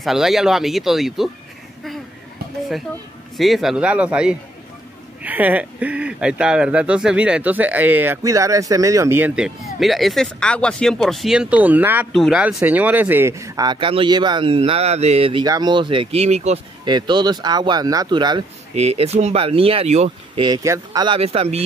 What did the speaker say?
Saluda ya a los amiguitos de YouTube. Sí, saludarlos ahí. Ahí está, ¿verdad? Entonces, mira, entonces a cuidar ese medio ambiente. Mira, ese es agua 100% natural, señores. Acá no lleva nada de, digamos, de químicos. Todo es agua natural. Es un balneario que a la vez también.